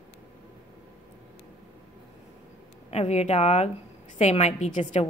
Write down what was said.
of your dog. Say it might be just a